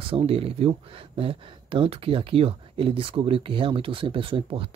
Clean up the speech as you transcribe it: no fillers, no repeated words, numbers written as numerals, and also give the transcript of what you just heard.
Dele, viu? Né? Tanto que aqui, ó, ele descobriu que realmente você é uma pessoa importante.